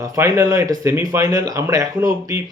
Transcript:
Final নয়, এটা semifinal. আমরা এখনও অবধি